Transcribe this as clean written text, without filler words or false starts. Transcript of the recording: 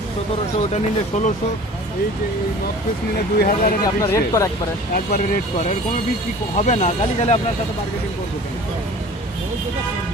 1700, ওটা নিলে 1600। এই যে এই নর্থ ফেস নিলে 2000। আপনার রেট করে একবারে। একবারে রেট করে, এরকম বিক্রি হবে না। খালি খালি আপনার সাথে মার্কেটিং করবো কেন?